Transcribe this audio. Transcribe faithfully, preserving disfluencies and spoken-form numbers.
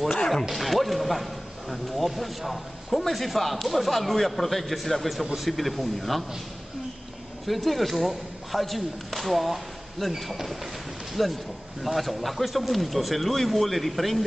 我怎么办？我不抢。 Come si fa? Come fa lui a proteggersi da questo possibile pugno, no? 所以这个时候还去抓愣头，愣头拉走了。 A questo punto, se lui vuole riprendere